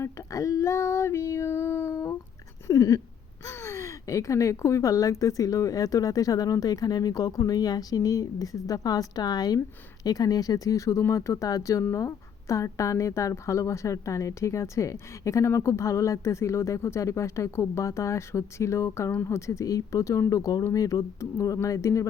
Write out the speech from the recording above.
I love you. এখানে খুবই ভালো লাগতেছিল। এত রাতে সাধারণত এখানে আমি কখনোই আসিনি। This is the first time এখানে এসেছি শুধুমাত্র তার জন্য, তার টানে, তার ভালোবাসার টানে, ঠিক আছে। এখানে আমার খুব ভালো লাগতেছিল। দেখো চারিপাশটায় খুব বাতাস হচ্ছিল, কারণ হচ্ছে যে এই প্রচণ্ড গরমে রোদ, মানে দিনের।